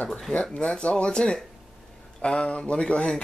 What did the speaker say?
Yep, and that's all that's in it. Let me go ahead and